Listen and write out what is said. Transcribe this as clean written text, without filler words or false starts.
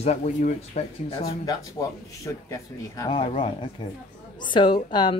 Is that what you were expecting, Simon? That's what should definitely happen. Ah, right, okay. So.